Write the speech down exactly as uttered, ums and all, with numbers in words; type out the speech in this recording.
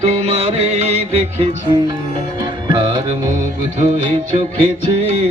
তোমারে দেখেছি, আর মুগ্ধ এ চোখে চেয়ে।